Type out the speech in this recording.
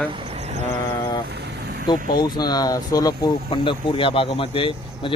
तो पाऊस सोलापूर, पंढरपूर या भागामध्ये म्हणजे.